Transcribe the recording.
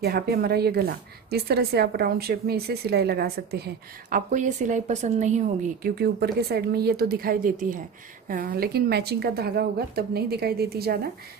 यहाँ पे हमारा ये गला, इस तरह से आप राउंड शेप में इसे सिलाई लगा सकते हैं। आपको ये सिलाई पसंद नहीं होगी क्योंकि ऊपर के साइड में ये तो दिखाई देती है, लेकिन मैचिंग का धागा होगा तब नहीं दिखाई देती ज़्यादा।